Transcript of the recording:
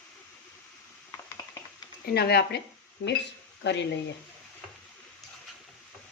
એને હવે આપણે મિક્સ કરી લઈએ.